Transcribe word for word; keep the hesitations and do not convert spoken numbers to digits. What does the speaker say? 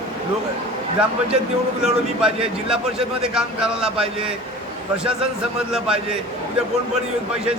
लोक ग्रामपंचायत निवडणूक लढवली पाहिजे, जिल्हा परिषदमध्ये काम करायला पाहिजे, प्रशासन समजलं पाहिजे. उद्या कोण पण येऊन पैशाच्या.